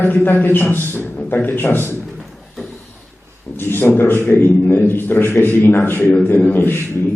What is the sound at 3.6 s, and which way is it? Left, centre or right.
A man's voice, left.